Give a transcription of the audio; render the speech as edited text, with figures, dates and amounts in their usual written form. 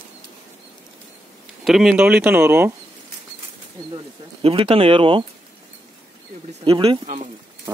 திரும்பி இந்த வழி தானே வருவோம்? இப்படி தானே ஏறுவோம்? இப்படி? ஆமாங்க.